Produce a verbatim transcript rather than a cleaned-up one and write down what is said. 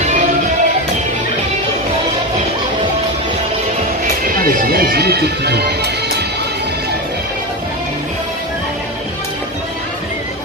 Allez-y, allez-y, le tour.